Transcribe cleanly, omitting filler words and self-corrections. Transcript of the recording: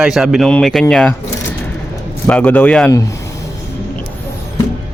Ay, sabi nung may kanya, bago daw yan.